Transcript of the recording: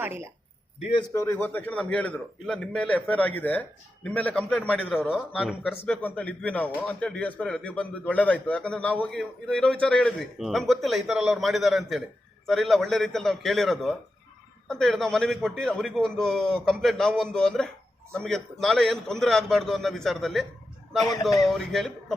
ಮಾಡಿಲ್ಲ. DSP ಅವ್ರಿಗೆ ಹೋದ ತಕ್ಷಣ ನಮ್ಗೆ ಹೇಳಿದ್ರು, ಇಲ್ಲ ನಿಮ್ಮ ಮೇಲೆ FIR ಆಗಿದೆ, ನಿಮ್ಮ ಮೇಲೆ ಕಂಪ್ಲೇಂಟ್ ಮಾಡಿದ್ರು ಅವರು, ನಾನು ನಿಮ್ಗೆ ಕರೆಸ್ಬೇಕು ಅಂತ ಹೇಳಿ ಇದ್ವಿ ನಾವು ಅಂತೇಳಿ DSP ಹೇಳಿದ್ರು. ನೀವು ಬಂದು ಒಳ್ಳೇದಾಯ್ತು, ಯಾಕಂದ್ರೆ ನಾವು ಹೋಗಿ ಇರೋ ವಿಚಾರ ಹೇಳಿದ್ವಿ, ನಮ್ಗೆ ಗೊತ್ತಿಲ್ಲ ಈ ತರ ಎಲ್ಲ ಅವ್ರು ಮಾಡಿದ್ದಾರೆ ಅಂತೇಳಿ. ಸರ್ ಇಲ್ಲ, ಒಳ್ಳೆ ರೀತಿಯಲ್ಲಿ ನಾವು ಕೇಳಿರೋದು ಅಂತ ಹೇಳಿ ನಾವು ಮನವಿ ಕೊಟ್ಟು ಅವರಿಗೂ ಒಂದು ಕಂಪ್ಲೇಂಟ್ ನಾವು ಒಂದು ಅಂದ್ರೆ ನಮಗೆ ನಾಳೆ ಏನು ತೊಂದರೆ ಆಗಬಾರ್ದು ಅನ್ನೋ ವಿಚಾರದಲ್ಲಿ ನಾವೊಂದು ಅವ್ರಿಗೆ ಹೇಳಿ.